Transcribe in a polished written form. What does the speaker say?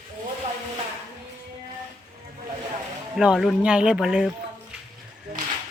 ล้อรุ่นใหญ่เลยบ่เลิฟ